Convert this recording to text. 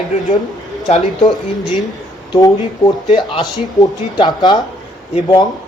Hydrogen চালিত engine তৈরি করতে 80 কোটি টাকা এবং।